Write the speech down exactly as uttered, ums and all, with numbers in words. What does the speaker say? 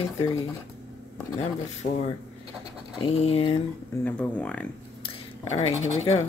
Three, number four, and number one. All right, here we go.